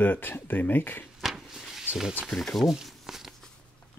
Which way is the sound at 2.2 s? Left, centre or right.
Centre.